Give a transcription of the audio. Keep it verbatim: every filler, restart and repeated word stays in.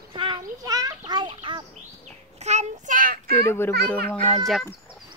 Dia udah buru-buru mengajak.